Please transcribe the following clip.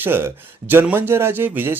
Janmanjaraje Vijay.